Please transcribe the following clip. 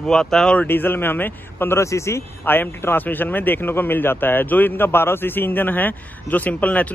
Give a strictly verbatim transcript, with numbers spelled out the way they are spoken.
आता है और डीजल में हमें पंद्रह CC I M T transmission में देखने को मिल जाता है। जो इनका बारह सीसी इंजन है, जो सिंपल नेचुरल।